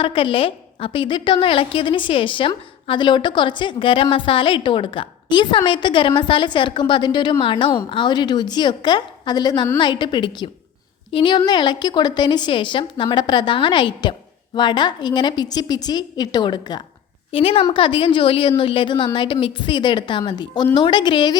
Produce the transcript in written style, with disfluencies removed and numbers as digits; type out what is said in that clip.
മറക്കല്ലേ. അപ്പോൾ ഇതിട്ടൊന്ന് ഇളക്കിയതിന് ശേഷം അതിലോട്ട് കുറച്ച് ഗരം മസാല ഇട്ട് കൊടുക്കുക. ഈ സമയത്ത് ഗരം മസാല ചേർക്കുമ്പോൾ അതിന്റെ ഒരു മണവും ആ ഒരു രുചിയൊക്കെ അതിൽ നന്നായിട്ട് പിടിക്കും. ഇനി ഒന്ന് ഇളക്കി കൊടുത്തതിന് ശേഷം നമ്മുടെ പ്രധാന ഐറ്റം വട ഇങ്ങനെ പിച്ചി പിച്ചി ഇട്ട് കൊടുക്കുക. ഇനി നമുക്ക് അധികം ജോലിയൊന്നുമില്ല, ഇത് നന്നായിട്ട് മിക്സ് ചെയ്തെടുത്താൽ മതി. ഒന്നുകൂടെ ഗ്രേവി.